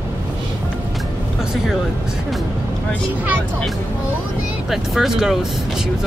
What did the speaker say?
I sit here like, Right, she You had to hold it. Like the first girl was, she was.